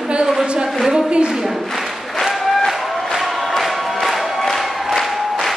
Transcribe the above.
Михайловича Кривокнижія.